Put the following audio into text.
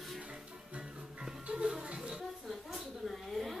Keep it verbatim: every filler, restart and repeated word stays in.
Κάθε φορά που προσπάθησα να κάψω τον αέρα,